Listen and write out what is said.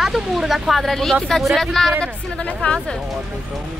Do muro da quadra ali, que dá direto na área da piscina da minha casa. Então.